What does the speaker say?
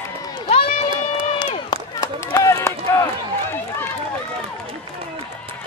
Go, Lily! Erika!